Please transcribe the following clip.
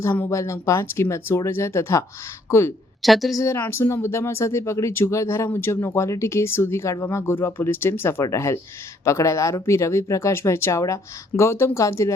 તથા મોબાઈલ નંગ 5, કિંમત 16,000 તથા કુલ 36,800ના મુદ્દામાલ સાથે પકડી જુગારધારા મુજબનો ક્વોલિટી કેસ શોધી કાઢવામાં ગોરવા પોલીસ ટીમ સફળ રહેલ. પકડાયેલ આરોપી રવિ પ્રકાશભાઈ ચાવડા, ગૌતમ કાંતિલાલ.